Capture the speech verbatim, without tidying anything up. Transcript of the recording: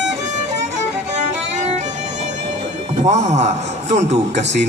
အဖွားဟာတွန့်တူကစီ။